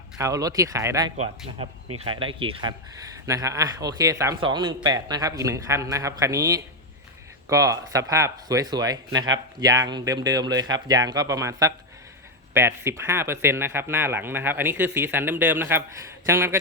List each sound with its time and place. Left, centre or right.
0.2 s a man's voice: centre